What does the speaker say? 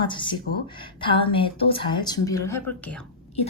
주시고 다음에 또 잘 준비를 해볼게요. 이